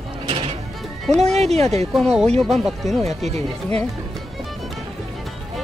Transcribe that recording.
このエリアで横浜大芋万博というのをやっているようですね。